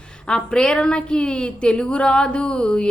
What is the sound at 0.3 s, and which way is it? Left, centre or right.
Speech, centre.